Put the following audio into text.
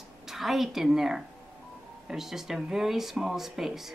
Tight in there. There's just a very small space.